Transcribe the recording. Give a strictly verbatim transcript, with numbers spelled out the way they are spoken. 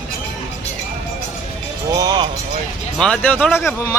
ઓહ. મહાદેવ થોડા કે.